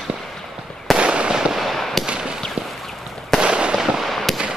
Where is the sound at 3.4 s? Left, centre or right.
Right.